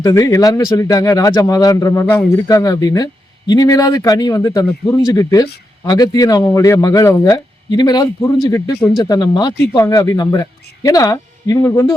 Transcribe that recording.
எல்லாருமே சொல்லிட்டாங்க ராஜா மாதான்ற மாதிரி தான் அவங்க இருக்காங்க அப்படின்னு. இனிமேலாவது கனி வந்து தன்னை புரிஞ்சுக்கிட்டு, அகத்தியன் அவங்களுடைய மகள் அவங்க இனிமேலாவது புரிஞ்சுக்கிட்டு கொஞ்சம் தன்னை மாத்திப்பாங்க அப்படின்னு நம்புறேன். ஏன்னா இவங்களுக்கு வந்து